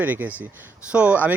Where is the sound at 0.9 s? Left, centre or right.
Right.